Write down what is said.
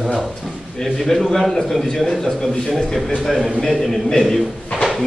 En primer lugar, las condiciones que presta en el medio.